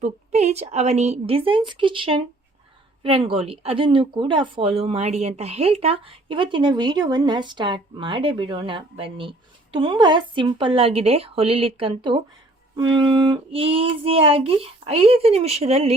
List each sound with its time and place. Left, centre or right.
0.0 s speech: right